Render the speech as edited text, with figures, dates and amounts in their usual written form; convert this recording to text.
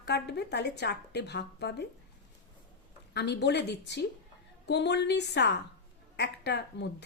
কাটবে, তাহলে চারটে ভাগ পাবে। আমি বলে দিচ্ছি, কোমলনি সা একটা মধ্যে।